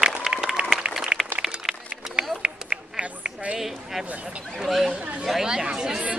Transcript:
I have to blow right now.